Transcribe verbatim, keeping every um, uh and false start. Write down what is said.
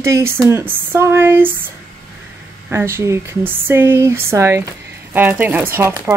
Decent size, as you can see. So uh, I think that was half price.